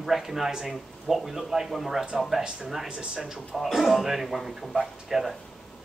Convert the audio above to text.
Recognising what we look like when we're at our best, and that is a central part of our learning when we come back together.